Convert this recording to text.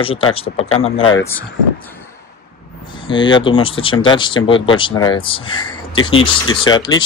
Скажу так, что пока нам нравится. И я думаю, что чем дальше, тем будет больше нравиться. Технически все отлично.